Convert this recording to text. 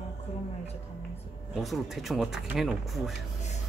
그러면 이제 다 망했어. 옷으로 대충 어떻게 해놓고.